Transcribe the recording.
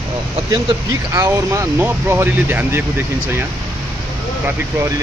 अत्यन्त पिक आवरमा न प्रहरीले ध्यान दिएको देखिन्छ यहाँ, ट्राफिक प्रहरीले।